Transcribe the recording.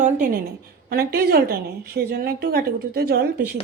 জল টেনে নেয়, অনেকটাই জল টেনে, সেই জন্য একটু গাটিকুটোতে জল বেশি।